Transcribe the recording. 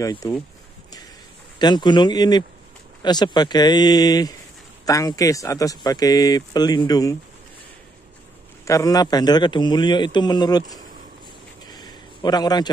Itu. Dan gunung ini sebagai tangkis atau sebagai pelindung, karena Bandar Kedungmulyo itu menurut orang-orang